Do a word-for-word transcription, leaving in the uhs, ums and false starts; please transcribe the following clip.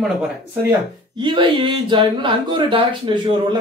பண்ண போறேன். சரியா? இவை ஏ ஜாயின் பண்ண அங்க ஒரு டைரக்ஷன் ரேஷியோ வரும்ல.